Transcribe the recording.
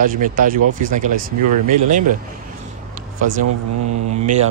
Metade, igual eu fiz naquela S1000 vermelha, lembra? Fazer um meia.